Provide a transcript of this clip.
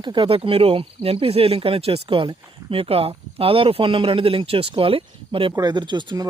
ఖాతాకు మీరు NPCI link అనేది చేసుకోవాలి. మీ యొక్క ఆధార్ ఫోన్ నెంబర్ అనేది లింక్ చేసుకోవాలి. మరి ఎప్పుడు ఎదురు చూస్తున్నారు.